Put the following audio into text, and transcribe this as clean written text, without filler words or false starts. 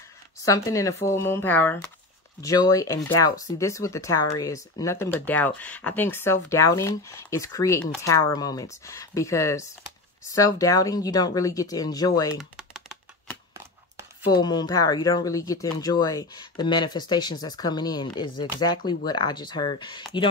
Something in the full moon power. Joy and doubt. See, this is what the tower is. Nothing but doubt. I think self-doubting is creating tower moments, because self-doubting, you don't really get to enjoy full moon power. You don't really get to enjoy the manifestations that's coming in. Is exactly what I just heard. You don't.